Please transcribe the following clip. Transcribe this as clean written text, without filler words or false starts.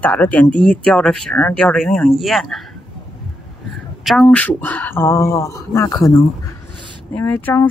打着点滴，吊着瓶，吊着营养液呢。樟树哦，那可能，因为樟。